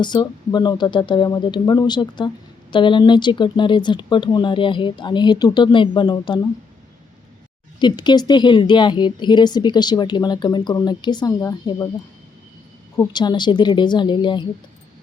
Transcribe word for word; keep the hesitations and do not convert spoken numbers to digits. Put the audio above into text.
जसं बनवता त्या तव्यामध्ये तुम्ही बनवू शकता. तव्याला न चिकटणारे, झटपट होणारे आहेत आणि हे तुटत नाहीत बनवताना, तितकेच ते हेल्दी आहेत. ही रेसिपी कशी वाटली मला कमेंट करून नक्की सांगा. हे बघा, खूप छान असे धिरडे झालेले आहेत.